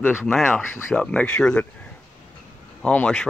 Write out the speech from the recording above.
This mask and stuff, make sure that all my